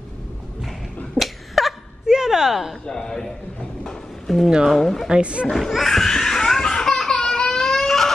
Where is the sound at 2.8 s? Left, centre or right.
Centre.